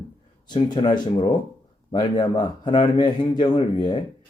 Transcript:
승천하심으로 말미암아 하나님의 행정을 위해.